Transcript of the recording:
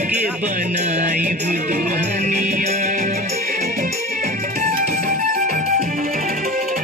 के बनाई दुल्हनिया।